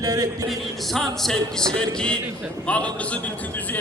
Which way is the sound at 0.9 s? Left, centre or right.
Centre.